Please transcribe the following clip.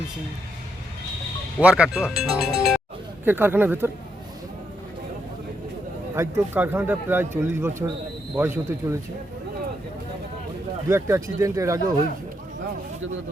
Worker তো। কারখানার ভেতর। আজ তো কারখানাটা প্রায় 40 বছর বয়স হতে চলেছে। দু একটা অ্যাক্সিডেন্ট এর আগেও হয়েছে।